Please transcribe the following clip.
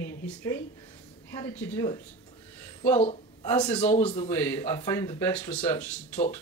History. How did you do it? Well, as is always the way, I find the best research is to talk to